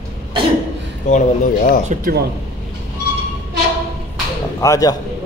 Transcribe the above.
कौन बंद हो गया? शक्तिमान। आ जा।